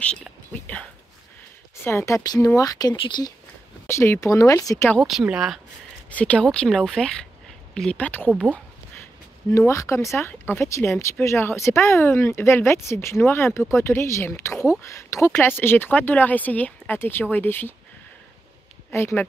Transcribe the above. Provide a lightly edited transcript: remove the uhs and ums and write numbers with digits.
Oui. C'est un tapis noir Kentucky. Je l'ai eu pour Noël, c'est Caro qui me l'a offert. Il est pas trop beau. Noir comme ça. En fait, il est un petit peu genre... C'est pas velvet, c'est du noir un peu côtelé. J'aime trop, trop classe. J'ai trop hâte de leur essayer à Tekiro et Défi. Avec ma